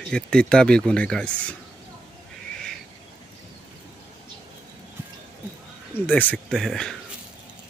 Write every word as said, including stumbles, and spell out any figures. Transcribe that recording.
ये तीता बेगुन है गाइस, देख सकते हैं।